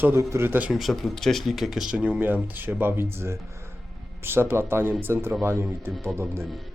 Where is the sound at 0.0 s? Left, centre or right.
Right.